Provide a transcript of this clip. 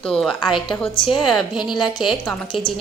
তো আরেকটা হচ্ছে ভ্যানিলা কেক। তো আমাকে যিনি